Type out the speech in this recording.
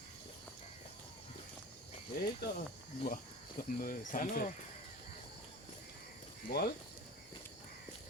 এই তো। বাহ, সুন্দর সানসেট। বল।